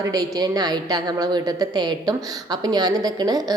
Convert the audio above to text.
ഒരു ഡേറ്റിന് തന്നെ ആയിട്ടാണ് നമ്മളെ വീട്ടിലത്തെ തേട്ടും. അപ്പം ഞാനിതൊക്കെയാണ്.